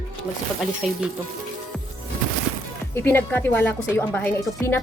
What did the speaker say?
Magsipag-alis kayo dito. Ipinagkatiwala ko sa iyo ang bahay na ito.